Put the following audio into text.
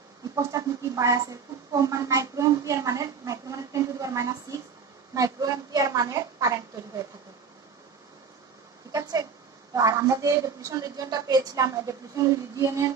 এই পশ্চাৎমুখী বায়াসের খুব কম মানে মাইক্রো এম্পিয়ার মানের, মাইক্রো মানে 10 to the power -6 micro ampere মানের কারেন্ট তৈরি হয়ে থাকে, ঠিক আছে? তো আর আমরা যে ডেপ্লিশন রিজিয়নটা পেয়েছিলাম, এই ডেপ্লিশন রিজিয়নের